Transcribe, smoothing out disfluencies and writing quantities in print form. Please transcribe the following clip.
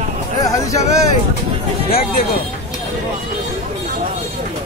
হাজি সাহেব, ব্যাগ দেখো।